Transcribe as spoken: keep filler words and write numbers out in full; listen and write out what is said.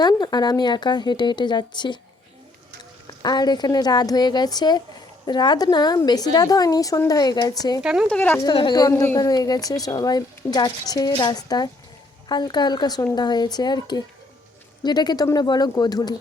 আর আমি একা হেঁটে হেঁটে যাচ্ছি। আর এখানে রাত হয়ে গেছে, রাত না বেশি রাত হয়নি, সন্ধ্যা হয়ে গেছে। কেন তোকে রাস্তা দেখা যায়? অন্ধকার হয়ে গেছে, সবাই যাচ্ছে রাস্তায়, হালকা হালকা সন্ধ্যা হয়েছে আর কি, যেটাকে তোমরা বলো গোধূলি।